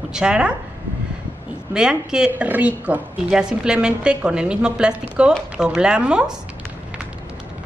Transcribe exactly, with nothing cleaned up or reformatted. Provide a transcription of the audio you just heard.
Cuchara. Y vean qué rico. Y ya simplemente con el mismo plástico doblamos.